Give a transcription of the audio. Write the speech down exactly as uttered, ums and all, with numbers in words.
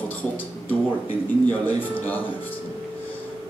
Wat God door en in jouw leven gedaan heeft.